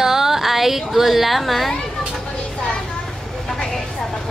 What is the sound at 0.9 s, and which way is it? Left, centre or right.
Speech, centre.